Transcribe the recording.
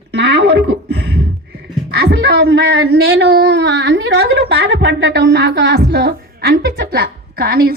నా వరకు అసలు నేను అన్ని రోజులు బాధపడటం నాకు అసలు అనిపించట్లా. కానీ.